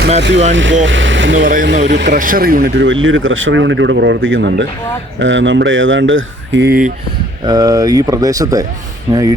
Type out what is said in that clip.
Mathew and കോ എന്ന് പറയുന്ന ഒരു ക്രഷർ യൂണിറ്റ്, ഒരു വലിയൊരു ക്രഷർ യൂണിറ്റ് ഇവിടെ പ്രവർത്തിക്കുന്നുണ്ട്. നമ്മുടെ ഏതാണ്ട് ഈ പ്രദേശത്തെ